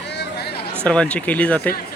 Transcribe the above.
सर्वांची केली जाते.